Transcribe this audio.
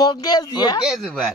Pongezi ya. Pongezi bwana.